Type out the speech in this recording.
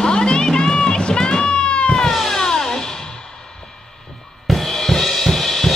お願いします。